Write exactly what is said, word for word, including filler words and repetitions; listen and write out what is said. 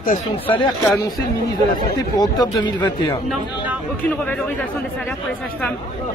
De salaire qu'a annoncé le ministre de la Santé pour octobre deux mille vingt et un. Non, non, aucune revalorisation des salaires pour les sages-femmes.